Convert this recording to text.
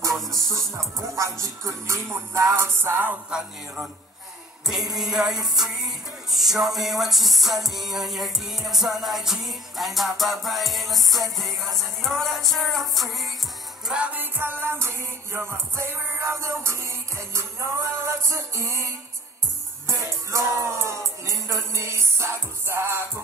Sus na buang jud ko nimo now sound taniron. Baby, are you free? Show me what you send me on your DMs on IG. And I bye innocent because I know that you're a freak. Grabe ka lami, you're my flavor of the week, and you know I love to eat. Betlog, nindot ni sago-sago.